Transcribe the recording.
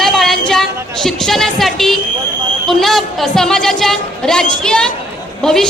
बाळांच्या शिक्षणासाठी, पुन्हा समाजाच्या राजकीय भविष्य.